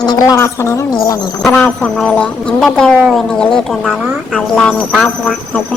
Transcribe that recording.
இன்னைக்குள்ள ராசி நிறம் நீல நிறம். ராசி முதல்ல எந்த தேர்வு இன்னைக்கு எழுதிட்டு இருந்தாலும் அதில் நீ பாஸ் தான்.